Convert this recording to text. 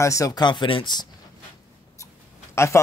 Self-confidence. I found.